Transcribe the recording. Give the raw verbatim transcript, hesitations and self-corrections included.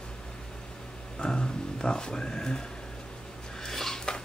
Um, that way.